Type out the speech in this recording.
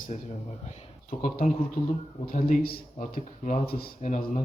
Size bay bay. Sokaktan kurtuldum. Oteldeyiz. Artık rahatız. En azından.